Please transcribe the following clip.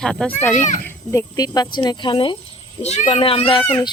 27 তারিখ দেখতেই পাচ্ছেন এখানে ইস্কনে আমরা এখন।